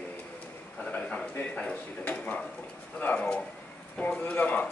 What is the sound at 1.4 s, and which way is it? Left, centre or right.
Speech, centre.